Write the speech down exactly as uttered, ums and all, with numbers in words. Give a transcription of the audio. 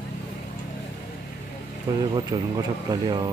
Bây giờ bắt đầu nó có sắp là liều.